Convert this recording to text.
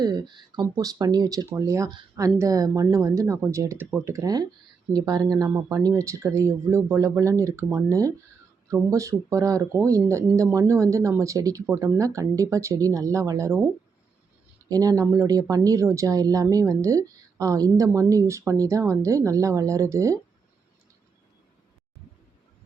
Compost பண்ணி வச்சுருக்கோம் இல்லையா, அந்த மண்ணை வந்து நான் கொஞ்சம் எடுத்து போட்டுக்கிறேன். இங்கே பாருங்கள், நம்ம பண்ணி வச்சுருக்கிறது எவ்வளோ பொல பொலன்னு இருக்குது மண். ரொம்ப சூப்பராக இருக்கும். இந்த மண் வந்து நம்ம செடிக்கு போட்டோம்னா கண்டிப்பாக செடி நல்லா வளரும். ஏன்னா நம்மளுடைய பன்னீர் ரோஜா எல்லாமே வந்து இந்த மண் யூஸ் பண்ணி தான் வந்து நல்லா வளருது.